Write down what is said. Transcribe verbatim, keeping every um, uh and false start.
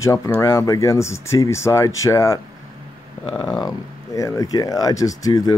Jumping around, but again, this is T V Side Chat. Um, and again, I just do this.